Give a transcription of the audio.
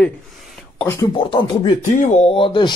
Questo importante obiettivo.